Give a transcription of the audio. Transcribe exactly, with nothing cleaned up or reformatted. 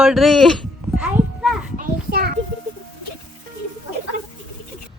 ನೋಡ್ರಿ.